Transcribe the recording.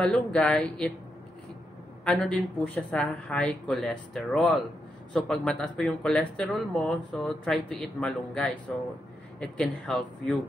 Malunggay, ano din po siya sa high cholesterol. So, pag mataas po yung cholesterol mo, so try to eat malunggay. So, it can help you.